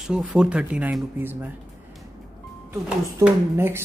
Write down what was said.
439 rupees में। तो दोस्तों नेक्स्ट।